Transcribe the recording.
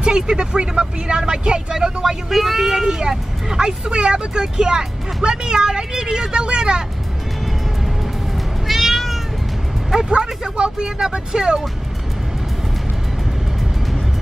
Tasted the freedom of being out of my cage. I don't know why you're leaving me in here. I swear I'm a good cat. Let me out. I need to use the litter. I promise it won't be a number 2.